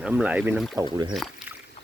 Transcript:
น้ำไหลเป็นน้ำตกเลยฮะ